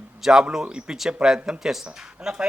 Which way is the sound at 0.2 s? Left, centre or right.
Centre.